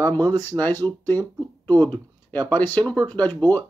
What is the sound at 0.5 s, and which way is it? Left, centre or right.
Speech, right.